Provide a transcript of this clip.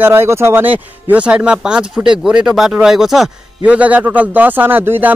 रहेको छ भने यो साइडमा 5 फुटे गोरेटो बाटो रहेको छ। यो जग्गा टोटल 10 आना 2 दाम।